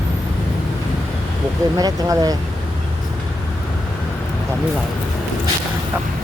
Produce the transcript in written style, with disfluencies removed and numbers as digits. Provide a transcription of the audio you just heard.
Bukit merek tengah le. Kami lah.